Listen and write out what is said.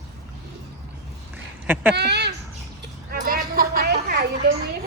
อ่ะแบมือไว้ค่ะ อยู่ตรงนี้